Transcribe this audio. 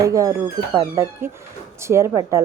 గారికి పండక్కి చీర పెట్టాలి.